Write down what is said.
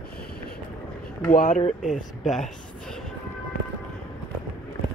Water is best.